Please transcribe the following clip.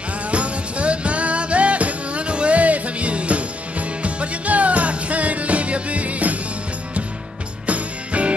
I wanna turn my back and run away from you, but you know I can't leave you be.